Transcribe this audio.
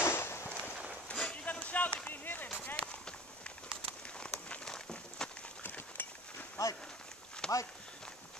You gotta shout if you hit it, okay? Mike! Mike!